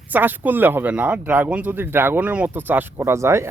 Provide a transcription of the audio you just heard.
চাষ করলে হবে না, ড্রাগন যদি ড্রাগনের মতো চাষ করা যায়।